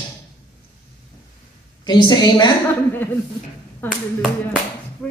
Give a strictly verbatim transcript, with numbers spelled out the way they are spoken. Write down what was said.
Can you say amen? Amen. Hallelujah.